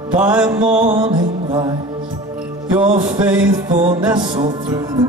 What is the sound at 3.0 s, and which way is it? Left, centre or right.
Music, centre.